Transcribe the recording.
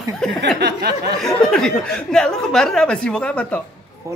Nggak, lu kemarin apa sibuk apa, Tok?